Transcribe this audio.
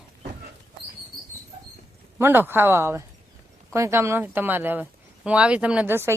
મંડો ખાવા હવે, કોઈ કામ નથી તમારે. હવે હું આવીશ તમને 10 વાગે.